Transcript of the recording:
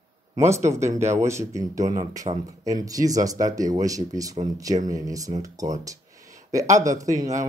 Most of them, they are worshiping Donald Trump, and Jesus that they worship is from Germany, it's not God. The other thing I